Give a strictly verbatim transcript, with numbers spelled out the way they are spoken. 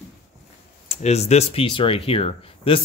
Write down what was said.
is this piece right here. This